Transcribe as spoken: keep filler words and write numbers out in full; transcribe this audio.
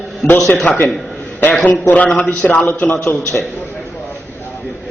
বসে থাকেন, এখন কোরআন হাদিসের আলোচনা চলছে।